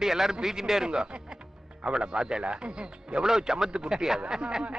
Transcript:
எல்லாரும் பீத்திட்டே இருங்க. அவளை பார்த்தேளா, எவ்வளவு சமத்து குட்டி அவ.